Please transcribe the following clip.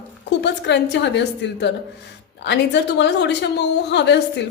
खूपच क्रंची हवे असतील तर. आणि जर तुम्हाला थोडेसे मऊ हवे असतील.